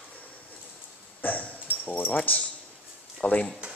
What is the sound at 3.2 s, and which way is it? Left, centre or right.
Speech, left.